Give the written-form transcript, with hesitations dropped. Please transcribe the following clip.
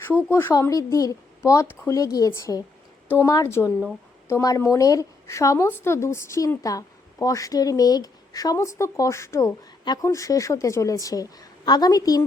সুখ ও সমৃদ্ধির পথ খুলে গিয়েছে তোমার জন্য। তোমার মনের সমস্ত দুশ্চিন্তা, কষ্টের মেঘ, সমস্ত কষ্ট এখন শেষ হতে চলেছে। আগামী 3